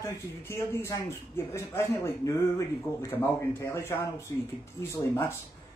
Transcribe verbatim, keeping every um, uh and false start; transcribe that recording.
Because you'd hear these things, isn't, isn't it like now when you've got like a million telly channels, so you could easily miss.